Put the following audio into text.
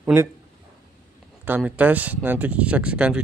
Unit kami tes, nanti saksikan.